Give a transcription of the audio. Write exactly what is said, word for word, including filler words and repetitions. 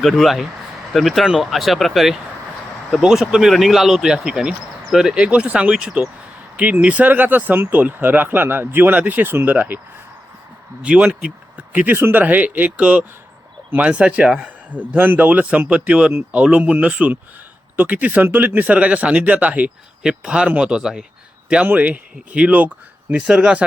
गढूळ आहे. तर मित्रांनो, अशा प्रकारे तर बघू शकतो, मी रनिंगला आलो होतो या ठिकाणी. तर एक गोष्ट सांगू इच्छितो की निसर्गाचा समतोल राखला ना, जीवन अतिशय सुंदर आहे. जीवन कि किती सुंदर आहे, एक अ, माणसाच्या धन दौलत संपत्तीवर अवलंबून नसून तो किती संतुलित निसर्गाच्या सानिध्यात आहे, हे फार महत्त्वाचं आहे. त्यामुळे ही लोक निसर्गासाठी.